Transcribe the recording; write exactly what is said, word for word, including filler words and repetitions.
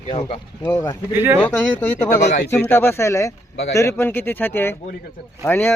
हो का? हो का, हे इथं इथं बघा, इथं चिमटा बसायलाय तरी पण किती छाती आहे आणि.